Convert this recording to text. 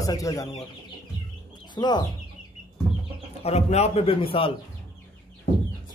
Size का जानवर सुना, और अपने आप में बेमिसाल।